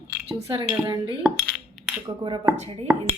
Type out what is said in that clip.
చూసారు కదండి చుక్కకూర పచ్చడి.